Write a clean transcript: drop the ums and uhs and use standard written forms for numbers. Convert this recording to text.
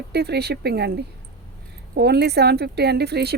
50 free shipping అండి. Only 750 అండి, free shipping.